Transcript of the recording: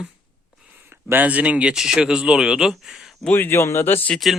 Benzinin geçişi hızlı oluyordu. Bu videomda da stil.